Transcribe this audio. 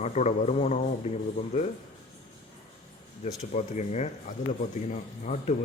நாட்டோட வருமானம் அப்படிங்கிறதுக்கு வந்து ஜஸ்ட்டு பார்த்துக்கோங்க. அதில் பார்த்தீங்கன்னா நாட்டு